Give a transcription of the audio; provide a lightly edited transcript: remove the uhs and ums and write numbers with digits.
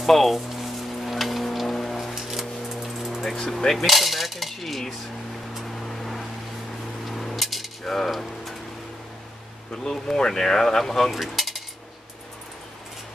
Bowl. Make me some mac and cheese. Good job. Put a little more in there. I'm hungry.